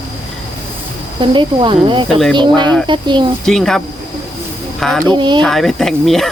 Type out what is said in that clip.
เพิ่นได้ทวงเลย ก็เลยบอกว่า จริงไหมก็จริง จริงครับ พาลูกชายไปแต่งเมีย